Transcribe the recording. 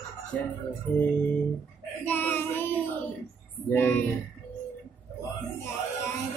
जय हे जय।